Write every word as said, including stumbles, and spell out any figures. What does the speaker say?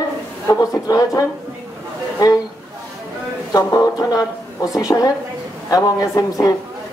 উপস্থিত রয়েছেন এই চম্পাবত থানার ওসি সাহেব এবং এসএমসির।